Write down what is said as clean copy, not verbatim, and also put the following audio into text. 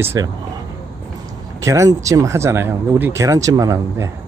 있어요. 계란찜 하잖아요. 근데 우리 계란찜만 하는데.